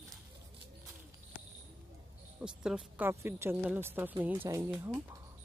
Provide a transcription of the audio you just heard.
उस तरफ काफ़ी जंगल, उस तरफ नहीं जाएंगे हम।